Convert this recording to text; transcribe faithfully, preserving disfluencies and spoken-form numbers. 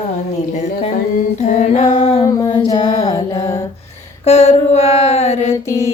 नीलकंठ नाम ज्याला. करू आरती.